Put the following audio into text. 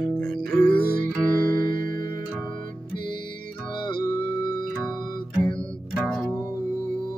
And who you'd be looking for.